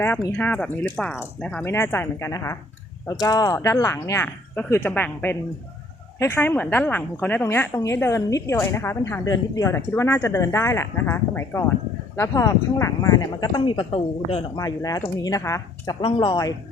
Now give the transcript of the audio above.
แรกมี5แบบนี้หรือเปล่านะคะ ไม่แน่ใจเหมือนกันนะคะ แล้วก็ด้านหลังเนี่ยก็คือจะแบ่งเป็น คล้ายๆเหมือนด้านหลังของเขาเนี่ยตรงนี้เดินนิดเดียวเองนะคะ เป็นทางเดินนิดเดียวแต่คิดว่าน่าจะเดินได้แหละนะคะ สมัยก่อน แล้วพอข้างหลังมาเนี่ยมันก็ต้องมีประตูเดินออกมาอยู่แล้วตรงนี้นะคะ จากร่องรอย